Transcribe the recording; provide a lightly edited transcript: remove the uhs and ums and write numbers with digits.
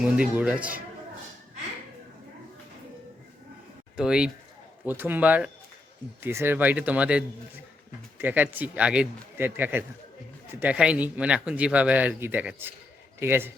মন্দির বোর্ড আছে। তো এই প্রথমবার দেশের বাড়িতে তোমাদের দেখাচ্ছি, আগে দেখাইনি, মানে এখন যেভাবে আর কি দেখাচ্ছি, ঠিক আছে।